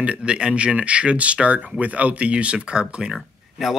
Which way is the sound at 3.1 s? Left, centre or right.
Centre.